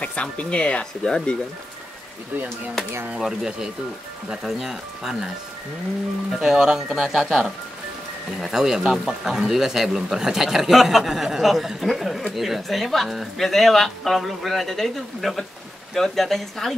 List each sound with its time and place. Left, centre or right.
0.0 s speech: left
3.2 s speech: centre
6.3 s speech: centre